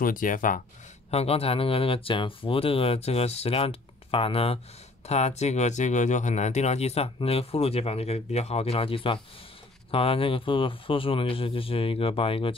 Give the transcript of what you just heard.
数解法，像刚才那个整幅这个矢量法呢，它这个就很难定量计算。那个复数解法就可以比较好定量计算。好，那这个复数呢，就是一个把一个。